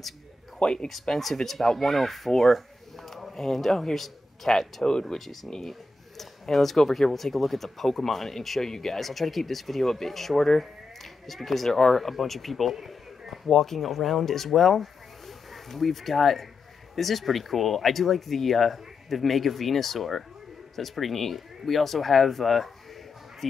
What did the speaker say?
It's quite expensive. It's about 104. And oh, here's Cat Toad, which is neat. And let's go over here. We'll take a look at the Pokemon and show you guys. I'll try to keep this video a bit shorter, just because there are a bunch of people walking around as well. We've got, this is pretty cool. I do like the Mega Venusaur. So that's pretty neat. We also have the